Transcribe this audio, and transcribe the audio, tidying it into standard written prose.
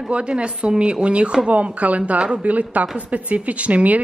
Godine su mi u njihovom kalendaru bili tako specifični.